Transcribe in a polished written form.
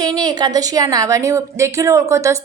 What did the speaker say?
एकादशी या नावाने देखील ओळखत असतो.